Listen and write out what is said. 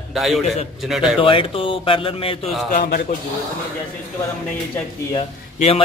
Diode है, तो diode तो पैरेलल में, तो इसका हमारे कोई जरूरत नहीं है। जैसे उसके बाद हमने ये चेक किया, ये हमारे।